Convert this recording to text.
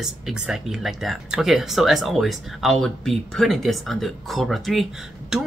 Exactly like that. Okay, so as always, I would be putting this on the Cobra 3. Do